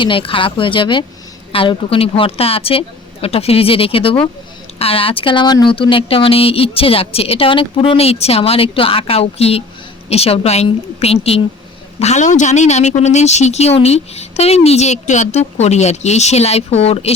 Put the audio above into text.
নয়, খারাপ হয়ে যাবে। আর ওটুকুনি ভর্তা আছে, ওটা ফ্রিজে রেখে দেবো। আর আজকাল আমার নতুন একটা মানে ইচ্ছে যাচ্ছে, এটা অনেক পুরনো ইচ্ছে আমার, একটু আঁকা উকি এসব ড্রয়িং পেন্টিং ভালো জানি না, আমি কোনোদিন শিখিও নি, তবে নিজে একটু আধটু করি আর কি। এই সেলাই ফোর।